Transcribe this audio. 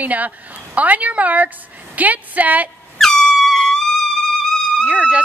On your marks, get set. You're just